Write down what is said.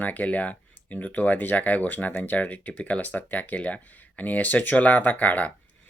केल्या, हिंदुत्ववादी ज्या काही घोषणा त्यांच्या टिपिकल असतात त्या केल्या आणि SHOला आता काढा.